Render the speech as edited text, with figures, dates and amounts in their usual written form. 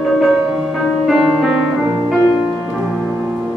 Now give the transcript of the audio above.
(no speech)